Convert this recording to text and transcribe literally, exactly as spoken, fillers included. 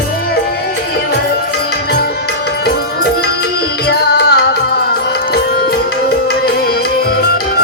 રે.